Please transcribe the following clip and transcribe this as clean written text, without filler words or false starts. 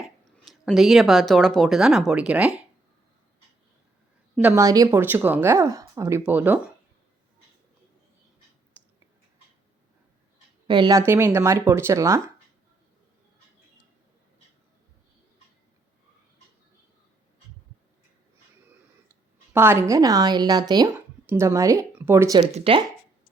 அந்த ஈரப்பதத்தோடு போட்டு தான் நான் பொடிக்கிறேன். இந்த மாதிரியே பொடிச்சுக்கோங்க, அப்படி போதும். எல்லாத்தையுமே இந்த மாதிரி பொடிச்சிடலாம். பாருங்கள், நான் எல்லாத்தையும் இந்த மாதிரி பொடிச்சு எடுத்துட்டேன்.